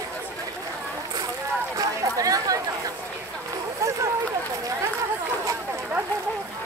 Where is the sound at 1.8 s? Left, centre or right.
Right.